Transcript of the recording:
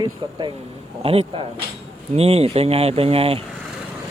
ก็แต่งของ อันนี้ นี่เป็นไงเป็นไง